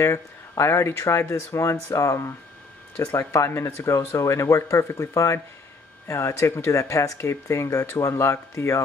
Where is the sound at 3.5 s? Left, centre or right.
Left.